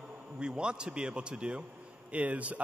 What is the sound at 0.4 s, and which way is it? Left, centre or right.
Speech, centre.